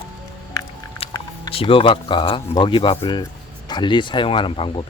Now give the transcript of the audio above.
집어밥과 먹이밥을 달리 사용하는 방법.